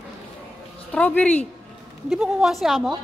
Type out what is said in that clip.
Strawberry. Hindi mo kukuha si Amo?